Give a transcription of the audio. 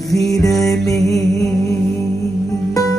Vì đời mình.